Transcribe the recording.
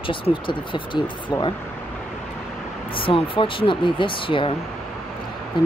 Just moved to the 15th floor. So unfortunately this year, the